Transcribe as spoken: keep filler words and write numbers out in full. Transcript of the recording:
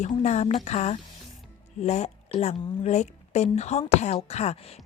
ห้องน้ำนะคะ และหลังเล็กเป็นห้องแถวค่ะ